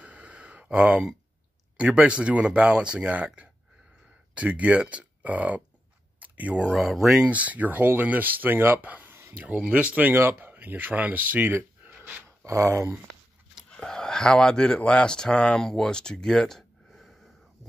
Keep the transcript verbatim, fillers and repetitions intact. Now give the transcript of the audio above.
Um, you're basically doing a balancing act to get, uh, your, uh, rings. You're holding this thing up, you're holding this thing up, and you're trying to seat it. Um, how I did it last time was to get